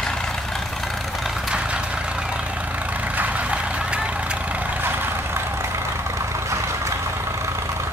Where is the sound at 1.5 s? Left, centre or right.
Centre.